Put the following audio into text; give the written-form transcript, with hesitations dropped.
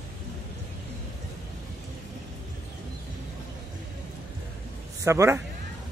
Sabura?